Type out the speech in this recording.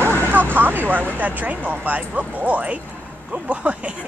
Oh, look how calm you are with that train going by. Good boy. Good boy.